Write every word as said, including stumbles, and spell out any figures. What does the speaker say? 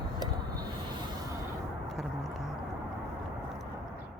다릅니다.